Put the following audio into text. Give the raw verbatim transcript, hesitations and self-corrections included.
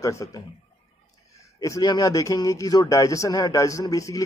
कर सकते हैं। इसलिए हम यहाँ देखेंगे कि जो डाइजेशन है, डाइजेशन बेसिकली।